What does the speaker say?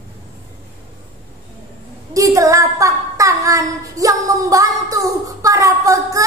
Di telapak tangan yang membantu para pekerja.